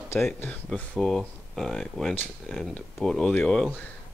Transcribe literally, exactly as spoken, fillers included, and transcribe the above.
Update before I went and bought all the oil.